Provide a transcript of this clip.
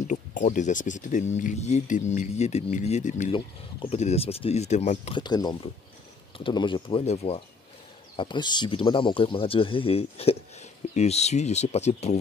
Corps des esprits, c'était des milliers, des milliers, des milliers, des millions. Qu'on peut dire des esprits, ils étaient vraiment très très nombreux. Très très nombreux, je pouvais les voir. Après, subitement, dans mon cœur, je commençais à dire, hey, hey, je suis parti.